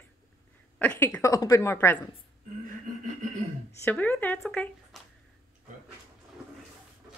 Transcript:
Okay, go open more presents. She'll be right there. It's okay. What?